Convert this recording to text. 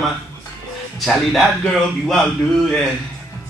Charlie, that girl be wild, do yeah.